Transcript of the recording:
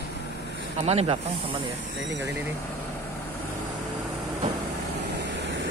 Aman di belakang, aman ya. Nah, ini ninggalin ini.